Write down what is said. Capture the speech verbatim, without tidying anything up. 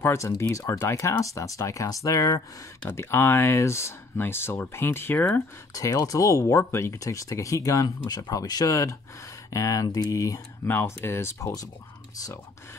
Parts, and these are die-cast. That's die-cast there. Got the eyes, nice silver paint here. Tail, it's a little warped, but you can take, just take a heat gun, which I probably should. And the mouth is posable. So.